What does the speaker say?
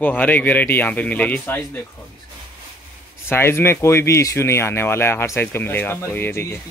वो हर एक वैरायटी यहाँ पे मिलेगी। साइज देखो अभी इसका। साइज में कोई भी इश्यू नहीं आने वाला है, हर साइज का मिलेगा आपको। ये देखिए।